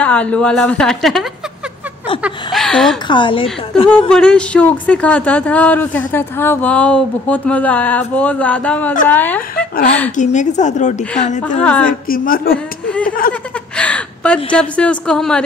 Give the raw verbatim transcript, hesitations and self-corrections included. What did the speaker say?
आलू वाला पराठा है। तो वो खा लेता। तो वो बड़े शौक से खाता था और वो कहता था, वाह, बहुत मज़ा आया, बहुत ज़्यादा मज़ा आया। और हम कीमे के साथ रोटी खा लेते हैं, हाँ। कीमा रोटी। पर जब से उसको हमारे।